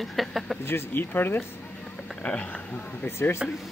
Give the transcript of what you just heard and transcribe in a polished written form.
Did you just eat part of this? Wait, seriously?